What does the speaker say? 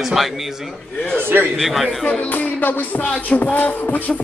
It's Mike Measy. Serious. Big right now. Know which side you on, what you.